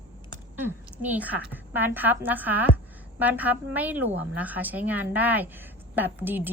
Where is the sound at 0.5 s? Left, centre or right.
Centre.